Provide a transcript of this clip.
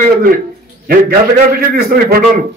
ఏ గంట గంటకి తీస్తారు ఈ ఫోటోలు.